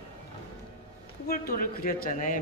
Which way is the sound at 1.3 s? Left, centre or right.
Left.